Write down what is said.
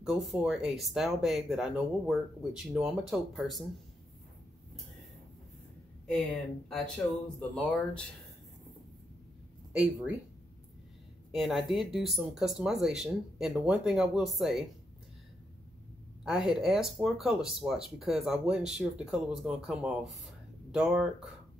Go for a style bag that I know will work, which you know I'm a tote person. And I chose the large Avery. And I did do some customization. And the one thing I will say, I had asked for a color swatch because I wasn't sure if the color was going to come off dark.